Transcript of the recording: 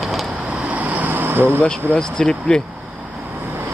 Yoldaş biraz tripli.